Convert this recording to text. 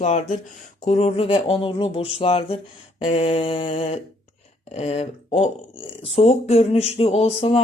Burçlardır. Gururlu ve onurlu burçlardır. O soğuk görünüşlü olsalar.